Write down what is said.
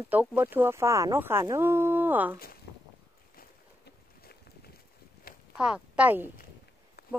ตกบ่ทั่วฟ้าเนาะค่ะเนาะ ภาคใต้บ่